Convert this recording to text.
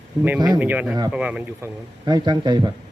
ไม่ย้อน นะครับ เพราะว่ามันอยู่ฝั่งนู้น ให้ตั้งใจ